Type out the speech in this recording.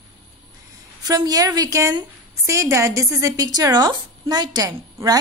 From here we can say that this is a picture of night time, right?